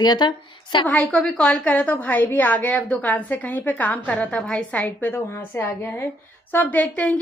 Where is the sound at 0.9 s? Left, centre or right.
Centre.